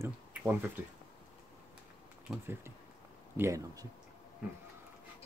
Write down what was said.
150. 150. Yen, obviously.